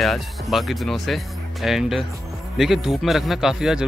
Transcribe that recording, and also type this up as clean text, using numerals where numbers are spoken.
आज बाकी दिनों से। एंड देखिए धूप में रखना काफ़ी ज़्यादा।